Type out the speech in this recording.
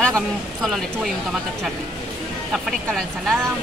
Ahora comí solo lechuga y un tomate cherry. Está fresca la ensalada.